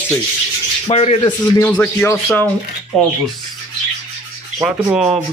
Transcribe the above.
Vocês. A maioria desses ninhos aqui, ó, são ovos. 4 ovos.